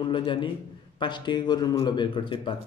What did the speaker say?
মূল্য জানি, 5টি গরুর মূল্য বের করছি 5।